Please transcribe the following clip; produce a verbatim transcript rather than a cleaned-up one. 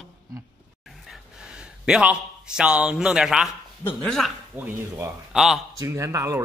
嗯。您好，想弄点啥？弄点啥？我跟你说啊，今天大楼。